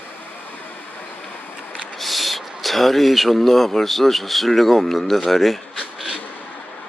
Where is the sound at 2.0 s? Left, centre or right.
Centre.